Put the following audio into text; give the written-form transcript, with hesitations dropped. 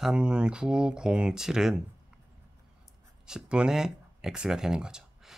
3907은 10분의 x가 되는 거죠.